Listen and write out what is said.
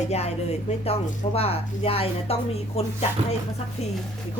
ยายเลยไม่ต้อง เพราะว่ายายนะต้องมีคนจัดให้เขาสักที